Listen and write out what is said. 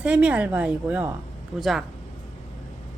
세미 알바이고요. 부작.